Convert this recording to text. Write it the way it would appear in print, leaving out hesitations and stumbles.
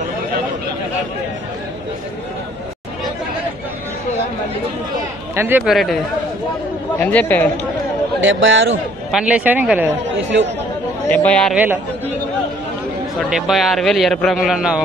ఎంత చెప్పారు రేటు? ఎంత చెప్పారు? 76. పండ్లు వేసారు ఇంకా లేదా? 76,000. సో 76,000 ఎరుపు రంగులో ఉన్న.